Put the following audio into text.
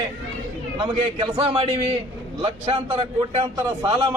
ನಮಗೆ ಕೆಲಸ ಮಾಡೀವಿ, ಲಕ್ಷಾಂತರ ಕೋಟ್ಯಾಂತರ ಸಾಲ.